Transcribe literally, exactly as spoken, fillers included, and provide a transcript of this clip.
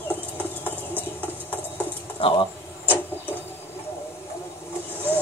Oh well.